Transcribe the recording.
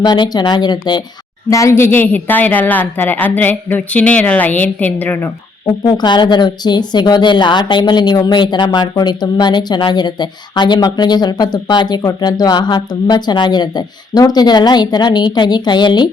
ತುಂಬಾನೇ ಚೆನ್ನಾಗಿರುತ್ತೆ. ನಾಲ್ಗೆಗೆ ಹಿತ ಇರಲ್ಲ ಅಂತಾರೆ, ಅಂದರೆ ರುಚಿನೇ ಇರಲ್ಲ ಏನು ತಿಂದ್ರೂ. ಉಪ್ಪು ಖಾರದ ರುಚಿ ಸಿಗೋದೇ ಇಲ್ಲ. ಆ ಟೈಮಲ್ಲಿ ನೀವೊಮ್ಮೆ ಈ ಥರ ಮಾಡ್ಕೊಳ್ಳಿ, ತುಂಬಾ ಚೆನ್ನಾಗಿರುತ್ತೆ. ಹಾಗೆ ಮಕ್ಕಳಿಗೆ ಸ್ವಲ್ಪ ತುಪ್ಪ ಹಾಕಿ ಕೊಟ್ರಂತೂ ಆಹಾ, ತುಂಬ ಚೆನ್ನಾಗಿರುತ್ತೆ. ನೋಡ್ತಿದ್ದೀರಲ್ಲ, ಈ ಥರ ನೀಟಾಗಿ ಕೈಯಲ್ಲಿ.